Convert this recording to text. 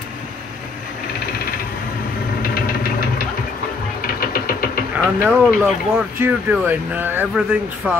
I know, love, what you doing? Everything's fine.